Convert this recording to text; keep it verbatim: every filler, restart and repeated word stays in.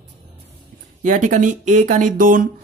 या ठिकाणी एक आणि दोन.